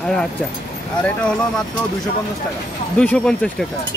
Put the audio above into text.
আচ্ছা। আর এটা হলো মাত্র 250 টাকা। 250 টাকা।